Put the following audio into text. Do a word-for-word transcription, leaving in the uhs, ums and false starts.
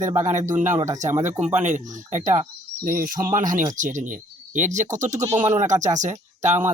বাগানের দুর্নাম রটাচ্ছে, আমাদের কোম্পানির একটা এ, সম্মানহানি হচ্ছে এটা নিয়ে। এর যে কতটুকু প্রমাণ ওনার কাছে আছে তা আমার।